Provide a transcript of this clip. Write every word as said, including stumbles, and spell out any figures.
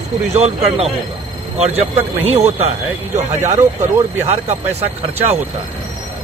इसको रिजॉल्व करना होगा और जब तक नहीं होता है, ये जो हजारों करोड़ बिहार का पैसा खर्चा होता है।